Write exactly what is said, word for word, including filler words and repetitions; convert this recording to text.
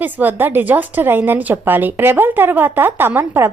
వద్ద డిజాస్టర్ అయిందని చెప్పాలి. రెబల్ తర్వాత తమన్.